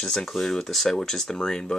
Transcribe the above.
Is included with the set, which is the Marine. But